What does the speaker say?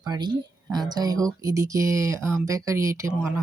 পারি। যাই হোক, এদিকে বেকারি আইটেমও আনা।